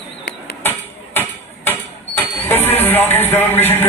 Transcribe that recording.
This is Rakesh Dhawan Mission.